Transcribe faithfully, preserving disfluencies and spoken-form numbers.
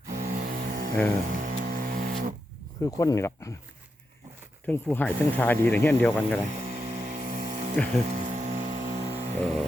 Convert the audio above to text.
เออ คือคนนี่ล่ะ ทั้งผู้ให้ทั้งชายดีแต่เฮียนเดียวกันก็ได้ เออ